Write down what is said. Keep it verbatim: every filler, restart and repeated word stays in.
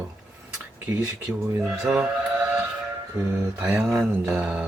기기식 키우면서 그 다양한 이제.